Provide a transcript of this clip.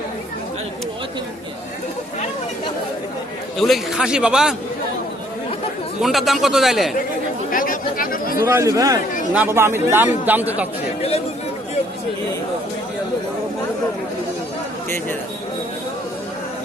এগুলো কি খাসি বাবা? কোনটার দাম কত চাইলেন? না বাবা, আমি দাম জানতে চাচ্ছি।